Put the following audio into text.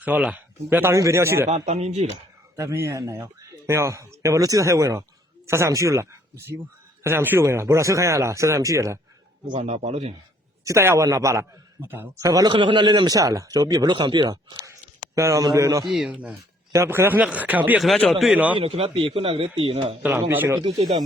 ဟုတ်လား။ ခင်ဗျား သားသမီး ဘယ်နှစ်ယောက်ရှိလဲ။ သားသမီး မရှိလား။ သားသမီး နှစ်ယောက်။ နှစ်ယောက်။ ခင်ဗျား ဘာလို့ စစ်တပ်ထဲဝင်တော့။ စားစရာမရှိလို့လား။ မရှိဘူး။ စားစရာမရှိလို့ ဝင်လား။ ဘော်ဒါဆွဲခိုင်းရလား။ စားစရာမရှိတယ်လား။ ဝါသနာပါလို့ထင်တယ်။ စစ်တပ်က ဝါသနာပါလား။ မပါဘူး။ ခင်ဗျား ဘာလို့ ခင်ဗျား ခုန လက်နက်မချလား။ ကျွန်တော်ပစ် ဘာလို့ ခံပစ်လား။ ခင်ဗျား မလွယ်နော်။ ခင်ဗျား ခံပစ် ခင်ဗျား ကျွန်တော်တွေ့နော်။ ခင်ဗျား သေ ခုနကလေး သေနော်။ တလား ပစ်ချင်တော့ ပြည်သူ့စစ်သား။